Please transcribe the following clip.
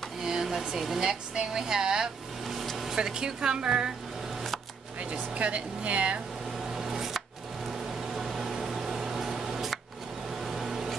And let's see, the next thing we have for the cucumber, I just cut it in half.